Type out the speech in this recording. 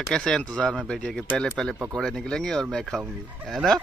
कैसे इंतजार में बैठी है कि पहले पहले पकौड़े निकलेंगे और मैं खाऊंगी, है ना।